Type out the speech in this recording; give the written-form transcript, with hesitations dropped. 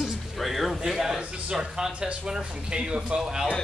Right here. Hey guys, this is our contest winner from KUFO, Alex.